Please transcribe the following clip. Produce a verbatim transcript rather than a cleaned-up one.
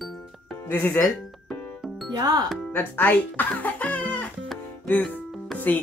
This is L. Yeah. That's I. This is C.